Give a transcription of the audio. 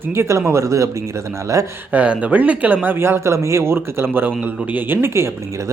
திங்கக்கிழமை வருது அப்படிங்கிறதுனால அந்த வெள்ளிக்கிழமை வியாழக்கிழமையே ஊருக்கு கிளம்புறவங்களுடைய எண்ணிக்கை அப்படிங்கிறது.